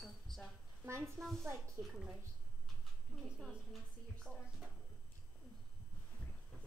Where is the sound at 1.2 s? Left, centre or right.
Right.